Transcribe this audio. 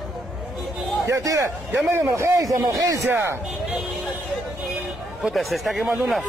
Ya tira, llama de emergencia, emergencia. Puta, se está quemando una.